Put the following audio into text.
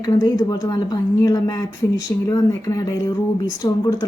ഇതുപോലത്തെ നല്ല ഭംഗിയുള്ള മാറ്റ് ഫിനിഷിങ്ങിൽ വന്നേക്കണ ഇടയിൽ റൂബി സ്റ്റോൺ കൊടുത്ത.